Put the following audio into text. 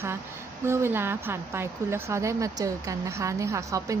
เมื่อเวลาผ่านไปคุณและเขาได้มาเจอกันนะคะเนี่ยค่ะเขาเป็น